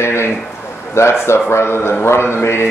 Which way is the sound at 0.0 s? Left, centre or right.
Left.